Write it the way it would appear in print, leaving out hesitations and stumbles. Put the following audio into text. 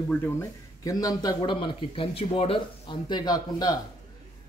Availability ఉన్నాయి. కిందంతా కూడా మనకి కంచి బార్డర్, అంతేకాకుండా.